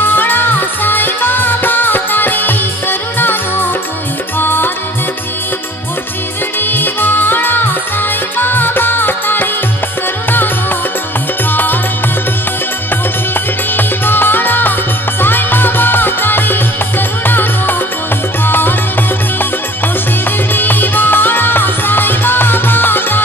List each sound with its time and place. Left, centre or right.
0.0 s music: left
4.4 s music: left
6.6 s music: left
13.3 s music: left
20.5 s music: left